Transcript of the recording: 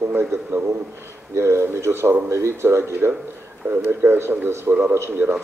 Է գտնվում միջոցառումների ծրագիրը։ Ներկայացնեմ ձեզ, որ առաջին։